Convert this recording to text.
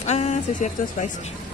Ah, sí es cierto, es Pfizer.